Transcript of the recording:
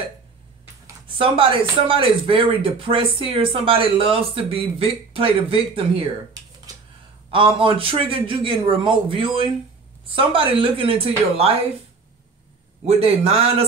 Somebody is very depressed here. Somebody loves to be play the victim here. On Triggered, you getting remote viewing. Somebody looking into your life with their mind or